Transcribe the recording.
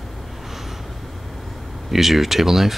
Use your table knife.